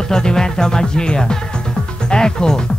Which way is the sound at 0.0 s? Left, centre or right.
Centre.